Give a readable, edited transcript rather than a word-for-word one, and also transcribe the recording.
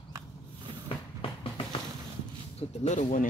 Put the little one in.